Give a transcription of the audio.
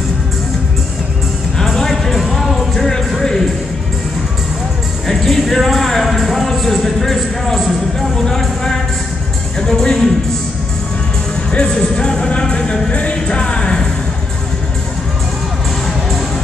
I'd like you to follow 2 and 3 and keep your eye on the crosses, the crisscrosses, the double duck backs, and the weeds. This is tough enough in the daytime.